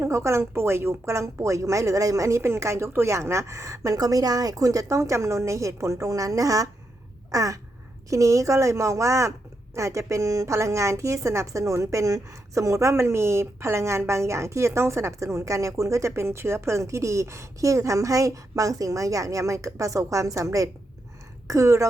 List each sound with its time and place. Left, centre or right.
0.0 s a woman's voice: right
7.3 s a sound: right
8.1 s a woman's voice: right